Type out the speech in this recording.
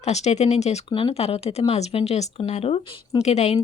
First అయితే నేను చేసుకున్నాను, తర్వాత అయితే మా హస్బెండ్ చేసుకున్నారు. ఇంక ఇది అయిన.